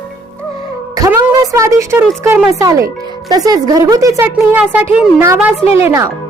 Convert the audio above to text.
खमंग स्वादिष्ट रुचकर मसाले तसेच घरगुती चटणी यासाठी नावाजलेले नाव.